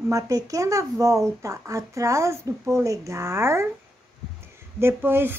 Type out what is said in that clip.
Uma pequena volta atrás do polegar, depois